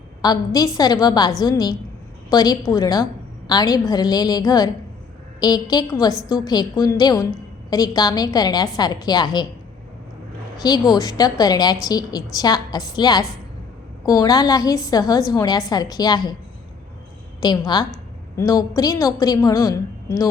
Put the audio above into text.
अगदी सर्व बाजूंनी परिपूर्ण आणि भरलेले घर एकेक वस्तू फेकून देऊन रिकामे करण्यासारखे आहे. ही गोष्ट करण्याची इच्छा असल्यास कोणालाही सहज होण्यासारखी आहे. तेव्हा नोकरी नोकरी म्हणून.